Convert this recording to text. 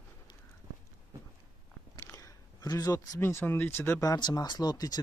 130 ming so'mning ichida barcha mahsulotni ichida.